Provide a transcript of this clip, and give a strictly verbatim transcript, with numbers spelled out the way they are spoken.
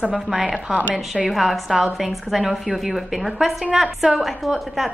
Some of my apartment, show you how I've styled things, because I know a few of you have been requesting that. So I thought that that